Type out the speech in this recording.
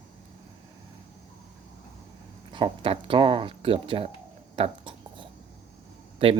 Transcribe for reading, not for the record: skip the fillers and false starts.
ขอบตัดก็เกือบจะตัด เต็ม